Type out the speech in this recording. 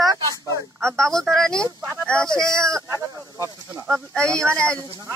বাবুল তরানি সে এই মানে।